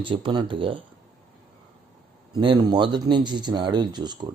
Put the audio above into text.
చెప్పినట్టుగా నేను మొదటి నుంచి ఇచ్చిన ఆడియోలు చూసుకోండి.